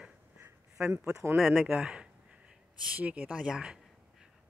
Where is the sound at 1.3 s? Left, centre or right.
Centre.